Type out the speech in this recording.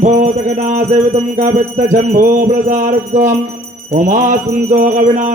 భూతగణాసేవితం కపిత్తజంభూప్రసారుక్తం ఉమాసుంచోక.